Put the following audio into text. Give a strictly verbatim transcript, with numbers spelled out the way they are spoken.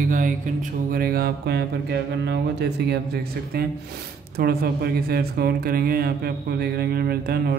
का icon show करेगा। आपको यहाँ पर क्या करना होगा, जैसे कि आप देख सकते हैं थोड़ा सा ऊपर की साइड स्क्रॉल करेंगे, यहाँ पे आपको देखने के लिए मिलता है।